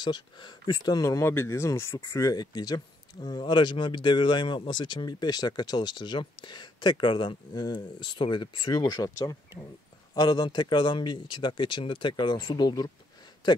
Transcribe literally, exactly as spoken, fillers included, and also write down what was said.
Üstten normal bildiğiniz musluk suyu ekleyeceğim. Aracımda bir devir daim yapması için bir beş dakika çalıştıracağım. Tekrardan stop edip suyu boşaltacağım. Aradan tekrardan bir iki dakika içinde tekrardan su doldurup